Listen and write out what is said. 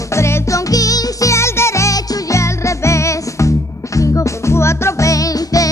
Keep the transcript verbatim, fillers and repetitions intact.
Tres son quince al derecho y al revés. Cinco por cuatro, veinte.